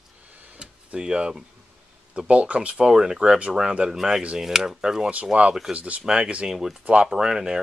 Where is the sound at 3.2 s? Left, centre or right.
Right.